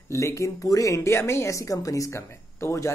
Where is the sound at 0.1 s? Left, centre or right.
Left.